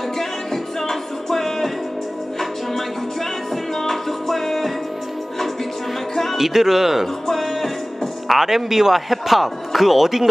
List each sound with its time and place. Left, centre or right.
0.2 s music: centre
3.7 s music: centre
6.3 s a man's voice: centre
7.2 s music: centre
8.3 s a man's voice: centre